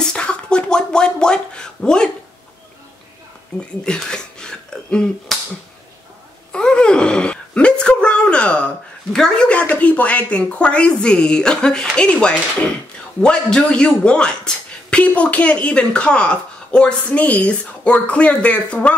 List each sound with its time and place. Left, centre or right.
0.0 s a sound: centre
3.8 s speech: centre
6.5 s speech: centre